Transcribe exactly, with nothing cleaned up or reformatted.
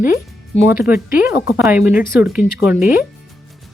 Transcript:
మూత పెట్టి ఒక ఫైవ్ మినిట్స్ ఉడికించుకోండి.